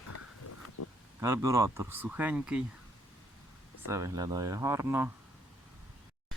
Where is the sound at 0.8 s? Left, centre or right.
Left.